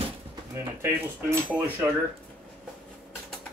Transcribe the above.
And then a tablespoonful of sugar.